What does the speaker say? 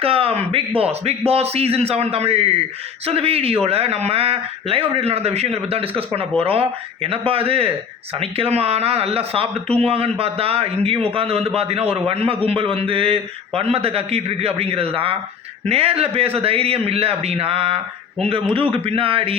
Bigg Boss season 7 Tamil. So இந்த வீடியோவில் நம்ம லைவ் அப்டேட் நடந்த விஷயங்களை பற்றி தான் டிஸ்கஸ் பண்ண போகிறோம். என்னப்பா அது, சனிக்கிழமை ஆனால் நல்லா சாப்பிட்டு தூங்குவாங்கன்னு பார்த்தா இங்கேயும் உட்காந்து வந்து பார்த்தீங்கன்னா ஒரு வன்ம கும்பல் வந்து வன்மத்தை கக்கிட்டு இருக்கு அப்படிங்கிறது தான். நேரில் பேச தைரியம் இல்லை அப்படின்னா உங்கள் முதுகுக்கு பின்னாடி.